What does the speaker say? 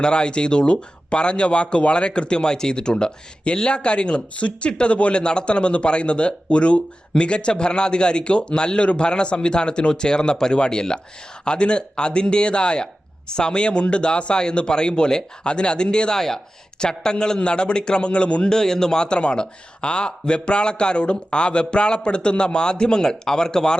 പിണറായി ചെയ്തോളൂ. പറഞ്ഞ വാക്ക് വളരെ കൃത്യമായി ചെയ്തിട്ടുണ്ട്. എല്ലാ കാര്യങ്ങളും സ്വിച്ചിട്ടതുപോലെ നടത്തണമെന്ന് പറയുന്നത് ഒരു മികച്ച ഭരണാധികാരിക്കോ നല്ലൊരു ഭരണ സംവിധാനത്തിനോ ചേർന്ന പരിപാടിയല്ല. അതിന് അതിന്റേതായ സമയമുണ്ട് ദാസ എന്ന് പറയും പോലെ അതിന് അതിന്റേതായ ചട്ടങ്ങളും നടപടിക്രമങ്ങളും ഉണ്ട് എന്ന് മാത്രമാണ് ആ വെപ്രാളക്കാരോടും ആ വെപ്രാളപ്പെടുത്തുന്ന മാധ്യമങ്ങൾ അവർക്ക് വാർത്ത.